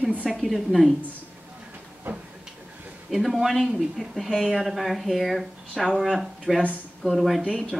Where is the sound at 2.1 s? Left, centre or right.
Right.